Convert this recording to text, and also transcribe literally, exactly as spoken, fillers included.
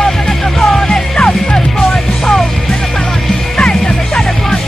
And at the morning, no boys and poles in the salon.